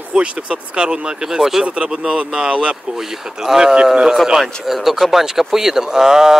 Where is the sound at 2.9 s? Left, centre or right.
Centre.